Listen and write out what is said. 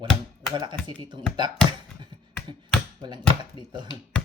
Wala kasi ditong itak. Walang itak dito.